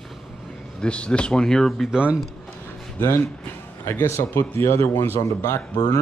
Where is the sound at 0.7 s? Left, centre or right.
Left.